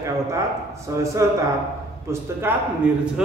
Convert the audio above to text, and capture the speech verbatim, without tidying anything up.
काय होतात? सळसळतात. पुस्तकात निर्झर.